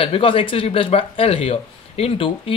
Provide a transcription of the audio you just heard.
Because x is replaced by L here, into E.